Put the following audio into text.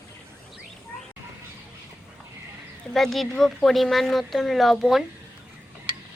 এবার দিয়ে দেবো পরিমাণ মতন লবণ।